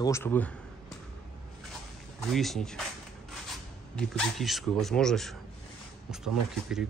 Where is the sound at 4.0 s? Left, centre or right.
Centre.